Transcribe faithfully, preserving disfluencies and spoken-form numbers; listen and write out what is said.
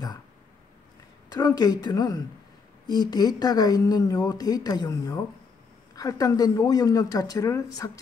Truncate는 이 데이터가 있는 요 데이터 영역, 할당된 요 영역 자체를 삭제.